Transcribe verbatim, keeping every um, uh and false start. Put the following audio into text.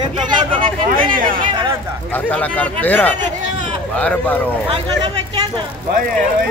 Hasta la cartera. Bárbaro.